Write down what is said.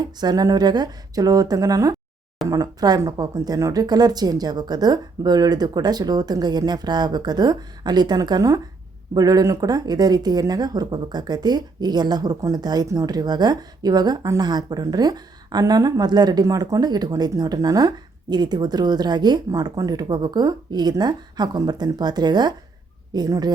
ಸಣ್ಣ ಉರಿಯಾಗ ಚಲೋ ತಂಗ ನಾನು ಫ್ರೈ ಮಾಡ್ಕೊಕುಂತೇನೆ ನೋಡಿರಿ. Colour change ಆಗ್ಬೇಕದು. ಬೆಳ್ಳುಳ್ಳಿದು ಕೂಡ ಚಲೋ ತಂಗ ಎಣ್ಣೆ ಫ್ರೈ ಆಗ್ಬೇಕದು. ಅಲ್ಲಿ ತನಕನೂ ಬೆಳ್ಳುಳ್ಳಿನೂ ಕೂಡ ಇದೇ ರೀತಿ ಎಣ್ಣೆಗೆ ಹುರ್ಕೋಬೇಕಾಕೈತಿ. ಈಗೆಲ್ಲ ಹುರ್ಕೊಂಡದ್ದಾಯ್ತು ನೋಡ್ರಿ. ಇವಾಗ ಅನ್ನ ಹಾಕ್ಬಿಡೋಣ್ರಿ. ಅನ್ನನ ಮೊದಲ ರೆಡಿ ಮಾಡ್ಕೊಂಡು ಇಟ್ಕೊಂಡಿದ್ದು ನೋಡ್ರಿ ನಾನು. ಈ ರೀತಿ ಉದುರು ಉದುರಾಗಿ ಮಾಡ್ಕೊಂಡು ಇಟ್ಕೋಬೇಕು. ಈಗ ಇದನ್ನ ಹಾಕೊಂಬರ್ತೇನೆ ಪಾತ್ರೆಗೆ. ಈಗ ನೋಡ್ರಿ.